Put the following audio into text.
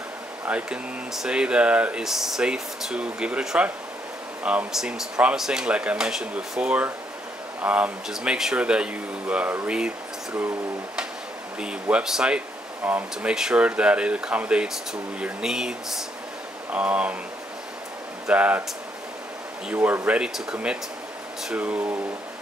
I can say that it's safe to give it a try. Seems promising, like I mentioned before. Just make sure that you read through the website to make sure that it accommodates to your needs, that you are ready to commit to.